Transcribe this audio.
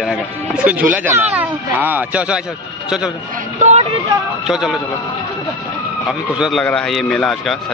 इसको झूला जाना है। हाँ चलो चलो चलो चलो चलो चलो चलो चलो। काफ़ी खूबसूरत लग रहा है ये मेला आज का।